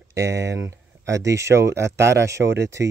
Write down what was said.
And I thought I showed it to